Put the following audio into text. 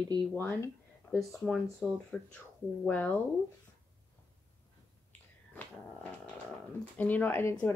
One. This one sold for 12. And you know, I didn't see what